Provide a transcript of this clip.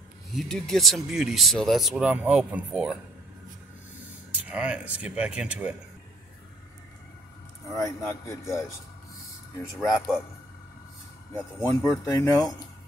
You do get some beauty, so that's what I'm hoping for. All right, let's get back into it. All right, not good, guys. Here's a wrap up. We got the one birthday note.